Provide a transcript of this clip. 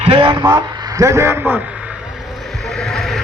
Jai Hanuman, Jai Jai Hanuman.